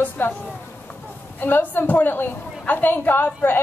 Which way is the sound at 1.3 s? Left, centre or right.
Left.